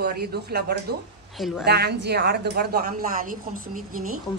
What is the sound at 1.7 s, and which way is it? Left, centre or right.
Speech, right.